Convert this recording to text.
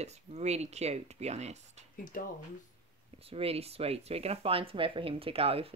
It's really cute, to be honest. He does. It's really sweet. So we're going to find somewhere for him to go for